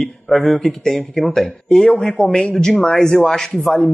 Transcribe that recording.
para ver o que que tem e o que que não tem. Eu recomendo demais, eu acho que vale.